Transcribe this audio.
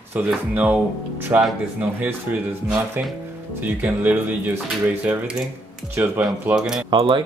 So there's no track, there's no history, there's nothing. So you can literally just erase everything just by unplugging it. I like